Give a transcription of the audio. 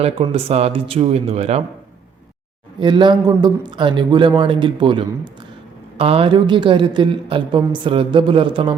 കൊണ്ട് സാധിച്ചു എന്ന് വരാം. എല്ലാം കൊണ്ടും അനുകൂലമാണെങ്കിൽ പോലും ആരോഗ്യകാര്യത്തിൽ അല്പം ശ്രദ്ധ പുലർത്തണം.